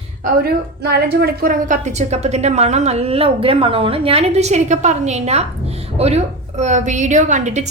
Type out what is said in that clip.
ഒരു 4-5 മണിക്കൂർ അങ്ങ് കത്തിച്ച് വെക്കുക. അപ്പോൾ ഇതിന്റെ മണം നല്ല ഉഗ്രം മണമാണ്. ഞാനിത് ശരിക്കും പറഞ്ഞു കഴിഞ്ഞാൽ ഒരു വീഡിയോ കണ്ടിട്ട്.